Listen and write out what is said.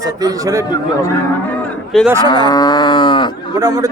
আচ্ছা, 30 হলে বিক্রি হবে। প্রিয় দর্শক, মোটামুটি।